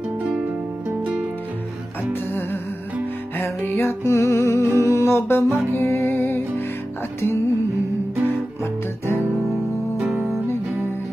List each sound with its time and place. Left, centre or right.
3.6 s music: left
4.1 s music: left
4.7 s humming: left
5.8 s music: left
7.2 s music: left
9.1 s music: right
9.9 s music: centre